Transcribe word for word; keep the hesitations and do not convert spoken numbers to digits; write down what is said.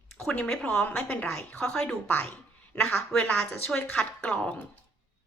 คุณยังไม่พร้อมไม่เป็นไร ค่อยๆดูไปนะคะ เวลาจะช่วยคัดกรอง